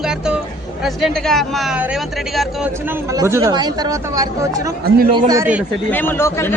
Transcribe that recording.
గారితో ప్రెసిడెంట్ గా మా రేవంత్ రెడ్డి గారితో వచ్చినాం. మళ్ళీ సీఎం అయిన తర్వాత వారితో వచ్చినాం. ఈసారి మేము లోకల్.